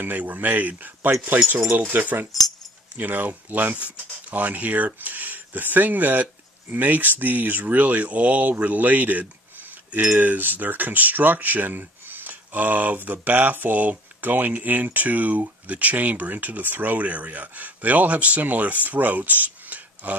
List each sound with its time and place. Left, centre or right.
0.2 s speech: right